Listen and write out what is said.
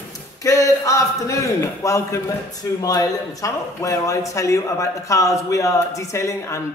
Good afternoon. Welcome to my little channel where I tell you about the cars we are detailing and